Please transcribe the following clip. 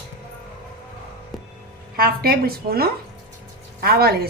Half table spoon ఆవాలు.